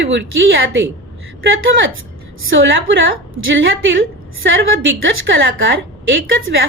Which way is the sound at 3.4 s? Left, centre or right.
Right.